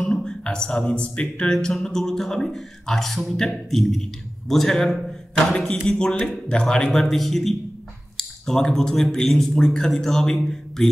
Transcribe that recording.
আর sub ইন্সপেক্টরের জন্য দৌড়তে হবে 800 মিটার 3 মিনিটে। বোঝা গেল? তাহলে কি কি করলে দেখো, আরেকবার দেখিয়ে দিই। তোমাকে প্রথমে প্রিলিমস পরীক্ষা দিতে হবে।